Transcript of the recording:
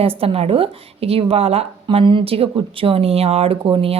చేస్తున్నాడు. ఇక ఇవాళ మంచిగా కూర్చొని ఆడుకొని.